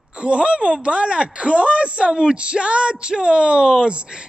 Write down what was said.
¿Cómo va la cosa, muchachos?